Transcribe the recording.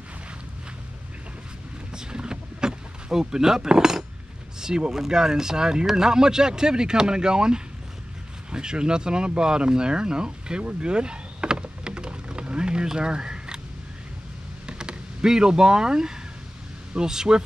Let's open up and see what we've got inside here. Not much activity coming and going. Make sure there's nothing on the bottom there. No, okay, we're good. All right, here's our beetle barn. Little Swift.